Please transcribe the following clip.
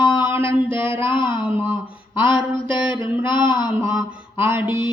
ஆனந்த ராமா அருள் தரும் ராமா அடி.